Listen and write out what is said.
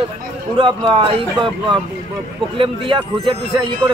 পুরো এই পোকলেম দিয়া খুঁজে টুসে ই করে।